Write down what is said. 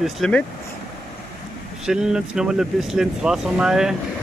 Bisschen mit. Schillen uns nochmal ein bisschen ins Wasser rein.